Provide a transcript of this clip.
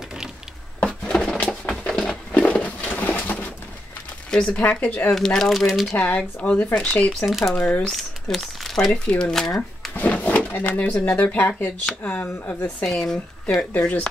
There's a package of metal rim tags, all different shapes and colors. There's quite a few in there. And then there's another package of the same. They're just